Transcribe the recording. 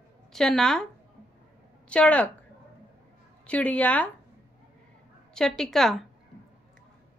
चना, चड़क, चिड़िया, चटिका।